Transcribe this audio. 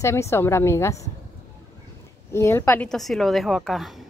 Semisombra, amigas. Y el palito sí lo dejo acá.